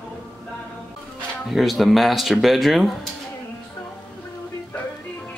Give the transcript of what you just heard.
Here's the master bedroom.